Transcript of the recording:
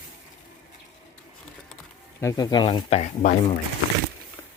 แล้วก็กำลังแตกใบใหม่